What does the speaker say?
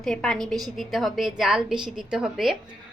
পানি বেশি দিতে হবে, জাল বেশি দিতে হবে।